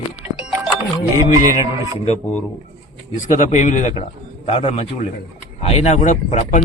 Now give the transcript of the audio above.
ఏమీ లేనటువంటి సింగపూరు, ఇసుక తప్ప ఏమీ లేదు అక్కడ, తాగడానికి మంచిగా లేదు. అయినా కూడా ప్రపంచ.